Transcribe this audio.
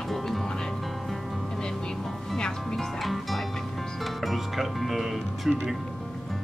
What we wanted, and then we mass produced that in 5 fingers. I was cutting the tubing.